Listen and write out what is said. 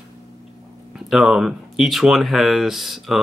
Each one has